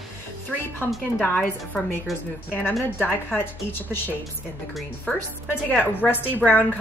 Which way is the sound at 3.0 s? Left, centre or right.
Left.